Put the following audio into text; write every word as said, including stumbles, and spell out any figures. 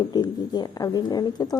எப்படி இருக்கீங்க அப்படின்னு நினைக்க.